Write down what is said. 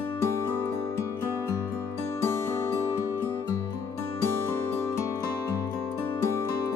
(no speech)